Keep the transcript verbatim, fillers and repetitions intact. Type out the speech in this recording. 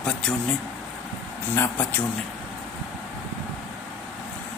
முப்பத்தி ஒன்று, நாற்பத்தி ஒன்று.